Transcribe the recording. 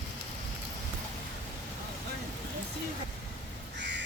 (no speech)